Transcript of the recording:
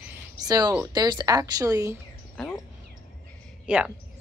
So there's actually, I don't, yeah.